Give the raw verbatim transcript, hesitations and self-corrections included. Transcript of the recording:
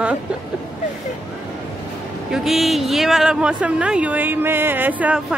क्योंकि ये वाला मौसम ना U A E में ऐसा।